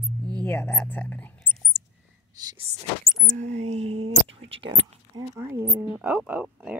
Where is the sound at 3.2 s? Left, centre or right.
Right.